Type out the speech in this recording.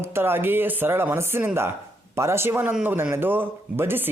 ಮುಕ್ತರಾಗಿ ಸರಳ ಮನಸ್ಸಿನಿಂದ ಪರಶಿವನನ್ನು ನೆನೆದು ಭಜಿಸಿ.